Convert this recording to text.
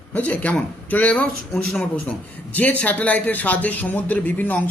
হয়েছে কেমন? চলে যাবো 19 নম্বর প্রশ্ন। যে স্যাটেলাইটের সাহায্যে সমুদ্রের বিভিন্ন অংশ।